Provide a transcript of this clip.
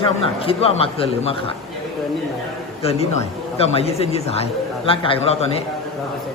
ชั่งน้ำหนักคิดว่ามาเกินหรือมาขาด เกินนิดหน่อย เกินนิดหน่อย ก็มายืดเส้นยืดสาย ร่างกายของเราตอนนี้ 100%